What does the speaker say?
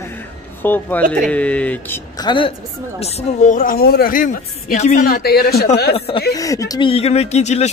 Xo'p, alik. Qani, bismillahir rohmanir rohim. San'atga yarashadi. 2022-yilda.